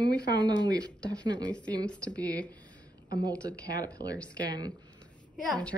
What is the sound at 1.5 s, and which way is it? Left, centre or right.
A woman's voice, centre.